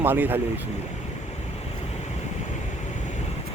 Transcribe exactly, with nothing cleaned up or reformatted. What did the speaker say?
많이 달려 있습니다.